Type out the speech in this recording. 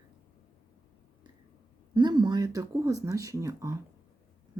Немає такого значення А.